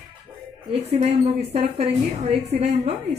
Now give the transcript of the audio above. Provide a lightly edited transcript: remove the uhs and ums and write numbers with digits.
एक सिलाई हम लोग इस तरफ करेंगे और एक सिलाई हम लोग इस।